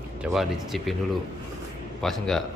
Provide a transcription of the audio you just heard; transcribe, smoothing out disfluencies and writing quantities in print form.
Coba dicicipin dulu, pas nggak?